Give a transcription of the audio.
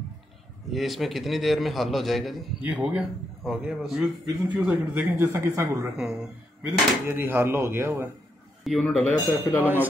ये इसमें कितनी देर में हल हो जाएगा जी? ये हो गया। हो गया बस। With in few second देखें जिस तरह किस तरह घुल रहा है। ये जी हल हो गया हुआ है। ये उन्होंने डाला जाता है। फिलहाल हम।